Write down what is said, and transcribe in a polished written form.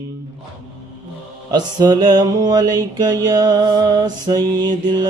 আসসালামু আলাইকা ইয়া সাইয়্যিদুল।